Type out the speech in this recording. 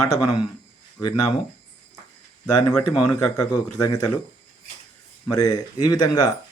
మాట మనం విన్నాము. దాన్ని బట్టి మౌనిక అక్కకు కృతజ్ఞతలు. మరి ఈ విధంగా.